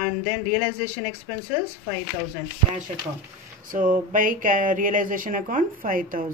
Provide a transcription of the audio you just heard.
And then realization expenses 5,000 cash account. So by realization account 5,000.